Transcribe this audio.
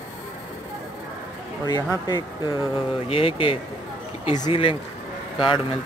और यहाँ पे एक ये है कि easy link card मिलता।